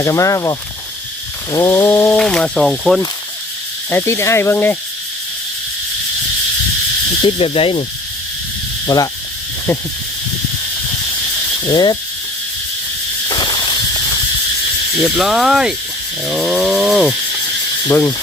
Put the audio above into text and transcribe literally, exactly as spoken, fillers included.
ก็มาบ่ โอ้ มาสองคน ไอ้ติดไอ้เบิ่งแน่ ติดแบบใดนี่ บ่ละ เอ็บ เรียบร้อย โอ้ เบิ่ง